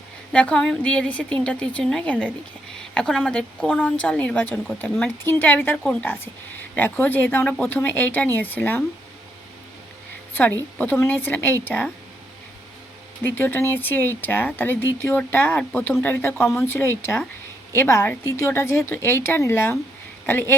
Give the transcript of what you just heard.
দেখো আমি দিয়ে দিচ্ছি তিনটা তীর চিহ্ন কেন্দ্রের দিকে। এখন আমাদের কোন অঞ্চল নির্বাচন করতে হবে, মানে তিনটার ভিতর কোনটা আছে। দেখো যেহেতু আমরা প্রথমে এইটা নিয়েছিলাম, সরি প্রথমে নিয়েছিলাম এইটা, দ্বিতীয়টা নিয়েছি এইটা, তাহলে দ্বিতীয়টা আর প্রথমটার ভিতর কমন ছিল এইটা। এবার তৃতীয়টা যেহেতু এইটা নিলাম, তাহলে।